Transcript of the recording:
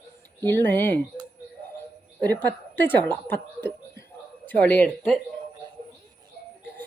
ഇന്ന് ഒരു 10 ചോളയെടുത്ത്.